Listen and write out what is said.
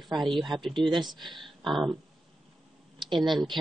Friday you have to do this. And then